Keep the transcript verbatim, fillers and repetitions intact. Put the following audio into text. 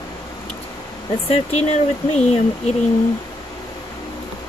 Let's have dinner with me. I'm eating.